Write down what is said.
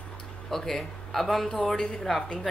Okay, अब हम थोड़ी सी क्राफ्टिंग।